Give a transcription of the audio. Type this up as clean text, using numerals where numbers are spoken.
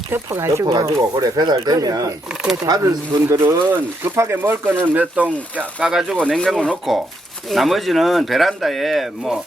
덮어가지고. 덮어가지고 그래 배달되면 그래, 배달. 받은 분들은 급하게 먹을 거는 몇 동 까가지고 냉장고 넣고 나머지는 베란다에 뭐.